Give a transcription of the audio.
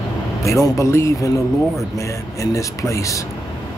They don't believe in the Lord, man, in this place.